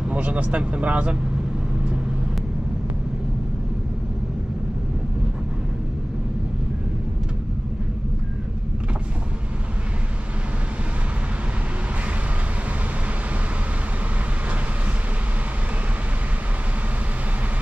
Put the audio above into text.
Może następnym razem.